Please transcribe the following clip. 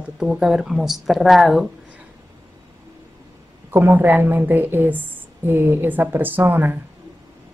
Tuvo que haber mostrado cómo realmente es esa persona.